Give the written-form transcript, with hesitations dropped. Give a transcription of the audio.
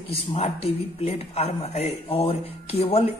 Smart TV platform है और केवल।